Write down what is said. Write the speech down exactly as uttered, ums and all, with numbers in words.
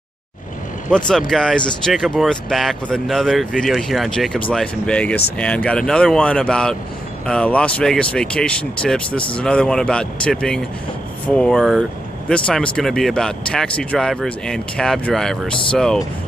What's up, guys? It's Jacob Orth back with another video here on Jacob's Life in Vegas, and got another one about uh, Las Vegas vacation tips. This is another one about tipping for, this time it's gonna be about taxi drivers and cab drivers. So